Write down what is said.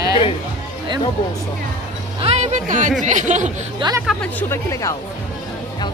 É o bolso. Ah, é verdade. E olha a capa de chuva que legal. Ela